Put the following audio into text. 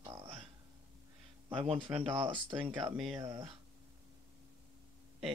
My one friend Austin got me a